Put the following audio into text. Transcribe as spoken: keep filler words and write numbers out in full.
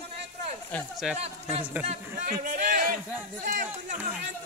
Eh, sir.